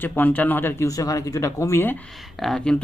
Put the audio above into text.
55,000 cusec হারে কিছুটা কমিয়ে কিন্তু।